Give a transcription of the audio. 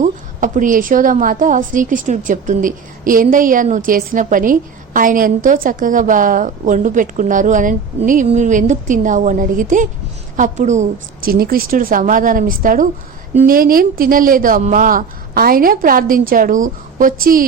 అప్పుడు యశోదామాత శ్రీకృష్ణుడికి చెప్తుంది, ఏందయ్యా నువ్వు చేసిన పని, ఆయన ఎంతో చక్కగా వండు పెట్టుకున్నారు అని మీరు ఎందుకు తిన్నావు అని అడిగితే అప్పుడు చిన్ని కృష్ణుడు సమాధానం ఇస్తాడు, నేనేం తినలేదు అమ్మా, ఆయనే ప్రార్థించాడు, వచ్చి.